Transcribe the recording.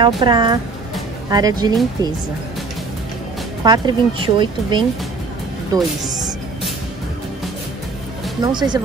Pra área de limpeza. 4,28 vem 2. Não sei se eu